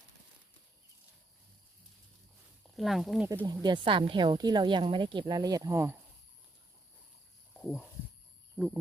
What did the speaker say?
ฝรั่งพวกนี้ก็ดีเดี๋ยวสามแถวที่เรายังไม่ได้เก็บรายละเอียดห่อ โอ้ ลูก